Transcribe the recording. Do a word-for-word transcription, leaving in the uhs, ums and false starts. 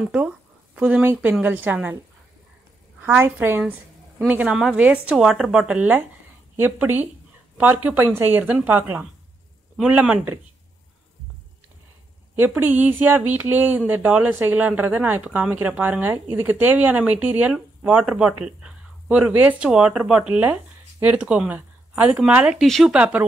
To புதுமை பெண்கள் channel. Hi friends, இன்றைக்கி நம்ம வேஸ்ட் வாட்டர் பாட்டிலில் எப்படி பார்க்யூபைன் செய்கிறதுன்னு பார்க்கலாம். முள்ளமன்றி எப்படி ஈஸியாக வீட்டிலேயே இந்த டாலர் செய்யலான்றதை நான் இப்போ காமிக்கிறேன் பாருங்கள். இதுக்கு தேவையான material water bottle. ஒரு வேஸ்ட் வாட்டர் பாட்டிலில் எடுத்துக்கோங்க. அதுக்கு மேலே டிஷ்யூ பேப்பர்.